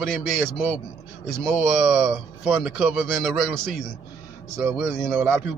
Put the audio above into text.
The NBA is more fun to cover than the regular season. So, you know, a lot of people.